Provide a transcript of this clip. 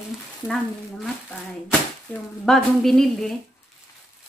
Namin namatay. Yung bagong binili.